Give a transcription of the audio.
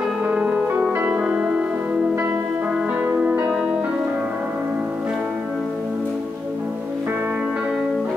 (no speech)